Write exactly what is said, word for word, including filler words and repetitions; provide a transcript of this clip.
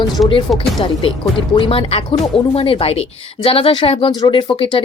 রোডের ফকিরটারিতে। ক্ষতির পরিমাণ এখনও অনুমানের বাইরে। জানা যায়, সাহেবগঞ্জ রোডের ফকিরটারি।